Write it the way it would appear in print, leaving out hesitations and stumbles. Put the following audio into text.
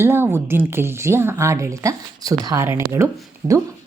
ಅಲಾವುದ್ದೀನ್ ಖಿಲ್ಜಿಯ ಆಡಳಿತ ಸುಧಾರಣೆಗಳು. ಇದು.